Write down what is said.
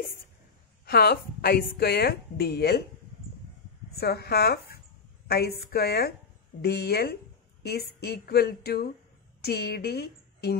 Half I square dl. So half I square dl is equal to TD.